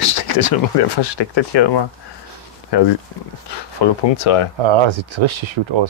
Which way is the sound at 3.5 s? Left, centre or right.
Left.